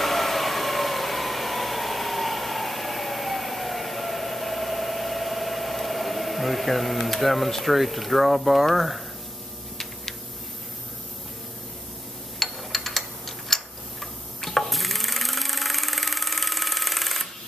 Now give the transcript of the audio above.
We can demonstrate the drawbar.